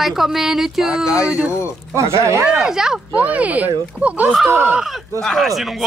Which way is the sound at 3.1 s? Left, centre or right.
Right.